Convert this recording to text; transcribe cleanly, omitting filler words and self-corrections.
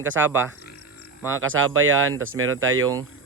Kasaba. Mga kasaba yan. Tapos meron tayong